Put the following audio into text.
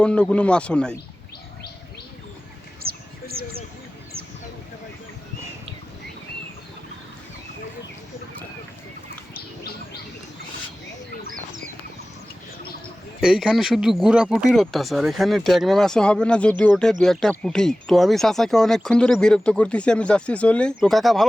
অন্য কোনো মাছও নাই। এইখানে শুধু গুড়া পুঁটির অত্যাচার, এখানে ট্যাংরা মাছও হবে না, যদি ওঠে দু একটা পুঁটি। তো আমি চাচাকে অনেকক্ষণ ধরে বিরক্ত করতেছি, আমি যাচ্ছি চলে। তো কাকা ভালো।